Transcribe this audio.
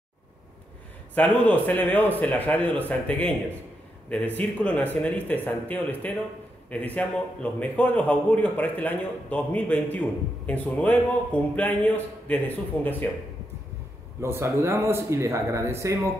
Saludos LV11, la radio de los santiagueños. Desde el Círculo Nacionalista de Santiago del Estero, les deseamos los mejores augurios para este año 2021, en su nuevo cumpleaños desde su fundación. Los saludamos y les agradecemos.